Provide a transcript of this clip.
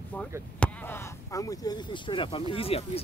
Good. Yeah. I'm with you. Anything straight up. I'm easy up, easy.